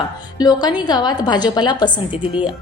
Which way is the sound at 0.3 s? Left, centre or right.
Centre.